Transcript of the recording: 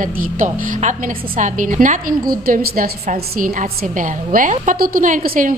Dito. At may nagsasabi na not in good terms daw si Francine at si Belle. Well, patutunayan ko sa inyo.